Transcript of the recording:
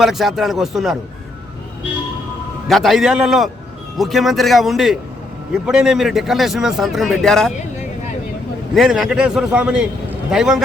క్షేత్రానికి వస్తున్నారు. గత 5 ఏళ్లలో ముఖ్యమంత్రిగా ఉండి ఎప్పుడైనా మీరు డిక్లరేషన్ మీద సంతకం పెట్టారా? నేను వెంకటేశ్వర స్వామిని దైవంగా